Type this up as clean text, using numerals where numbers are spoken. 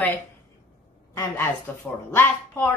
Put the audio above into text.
And as for the last part.